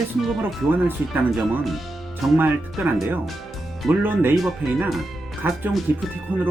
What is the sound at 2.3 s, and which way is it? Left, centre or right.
Speech, right.